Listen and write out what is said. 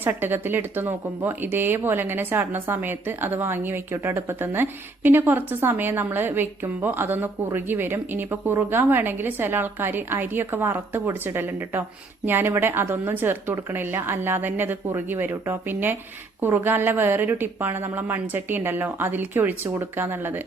ചട്ടുകത്തിൽ എടുത്ത് നോക്കുമ്പോൾ ഇതേപോലെ ഇങ്ങനെ ചാടുന്ന സമയത്ത് അത് വാങ്ങി വെക്കും കേട്ടോ അടുപ്പത്തുനിന്ന്. പിന്നെ കുറച്ച് സമയം നമ്മൾ വെക്കുമ്പോൾ അതൊന്ന് കുറുകി വരും. ഇനിയിപ്പോൾ കുറുകാൻ വേണമെങ്കിൽ ചില ആൾക്കാർ അരിയൊക്കെ വറുത്ത് പൊടിച്ചിടലുണ്ട് കേട്ടോ. ഞാനിവിടെ അതൊന്നും ചേർത്ത് കൊടുക്കണില്ല, അല്ലാതെ തന്നെ അത് കുറുകി വരും കേട്ടോ. പിന്നെ കുറുകാനുള്ള വേറൊരു ടിപ്പാണ് നമ്മളെ മൺചട്ടി ഉണ്ടല്ലോ, അതിലേക്ക് ഒഴിച്ചു കൊടുക്കുക എന്നുള്ളത്.